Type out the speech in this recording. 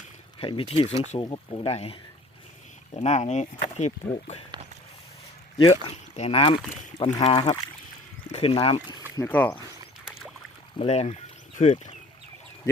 ใครมีที่สูงๆก็ปลูกได้ แต่หน้านี้ที่ปลูก เยอะแต่น้ำปัญหาครับ ขึ้นน้ำแล้วก็ แมลงพืช